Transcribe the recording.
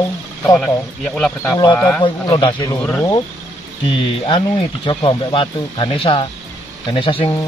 Topo. Ya, ula bertapa. Ulo topo iku ulo ndase loro di anu dijaga mbek watu Ganesha. Ganesha sing.